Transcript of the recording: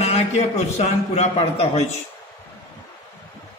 નાણાકીય પ્રોત્સાહન પૂરા પાડતા હોય છે.